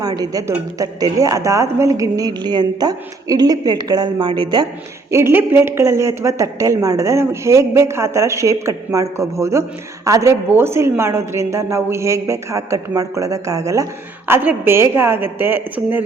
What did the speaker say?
ಮಾಡಿದ್ದೆ ದೊಡ್ಡ ತಟ್ಟೆಯಲ್ಲಿ. ಅದಾದಮೇಲೆ ಗಿಣ್ಣಿ ಇಡ್ಲಿ ಅಂತ ಇಡ್ಲಿ ಪ್ಲೇಟ್ಗಳಲ್ಲಿ ಮಾಡಿದ್ದೆ. ಇಡ್ಲಿ ಪ್ಲೇಟ್ಗಳಲ್ಲಿ ಅಥವಾ ತಟ್ಟೆಯಲ್ಲಿ ಮಾಡಿದ್ರೆ ನಮ್ಗೆ ಹೇಗೆ ಬೇಕು ಆ ಥರ ಶೇಪ್ ಕಟ್ ಮಾಡ್ಕೋಬಹುದು. ಆದರೆ ಬೋಸಿಲಿ ಮಾಡೋದ್ರಿಂದ ನಾವು ಹೇಗೆ ಬೇಕು ಹಾಗೆ ಕಟ್ ಮಾಡ್ಕೊಳ್ಳೋದಕ್ಕಾಗಲ್ಲ. ಆದರೆ ಬೇಗ ಆಗುತ್ತೆ ಸುಮ್ಮನೆ.